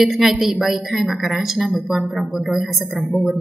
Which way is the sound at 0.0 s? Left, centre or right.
Centre.